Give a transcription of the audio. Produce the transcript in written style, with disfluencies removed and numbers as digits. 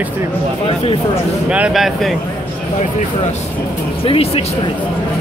5-3 for us. Not a bad thing. 5-3 for us. Maybe 6-3.